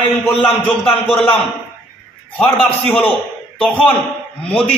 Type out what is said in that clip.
করলাম, যোগদান করলাম, ঘর বাপসি হলো, তখন মোদি।